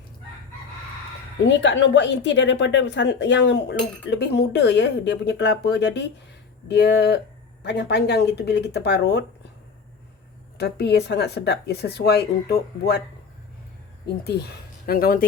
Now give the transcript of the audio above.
Ini Kak Noh buat inti daripada yang lebih muda ya, dia punya kelapa. Jadi dia panjang-panjang gitu bila kita parut. Tapi ia sangat sedap, ia sesuai untuk buat inti. Kawan-kawan.